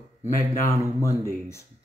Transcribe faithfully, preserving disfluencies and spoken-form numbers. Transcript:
McDonald's Mondays.